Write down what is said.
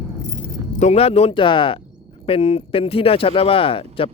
ตรงด้านโน้นจะเป็นที่น่าชัดแล้วว่าจะ